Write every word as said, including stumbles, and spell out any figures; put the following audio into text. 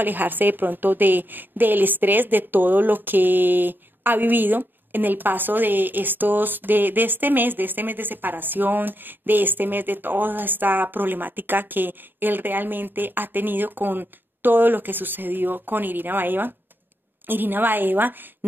Alejarse de pronto de, del estrés, de todo lo que ha vivido en el paso de estos, de, de este mes, de este mes de separación, de este mes de toda esta problemática que él realmente ha tenido con todo lo que sucedió con Irina Baeva. Irina Baeva.